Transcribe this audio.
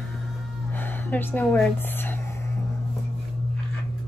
There's no words.